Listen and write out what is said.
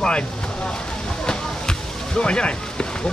来，拢买下来。